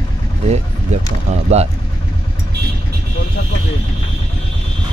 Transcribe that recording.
ये देखो, हाँ, बस। कौन सा कॉफी?